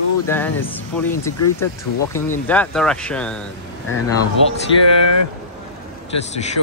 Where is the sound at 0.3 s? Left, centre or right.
Centre.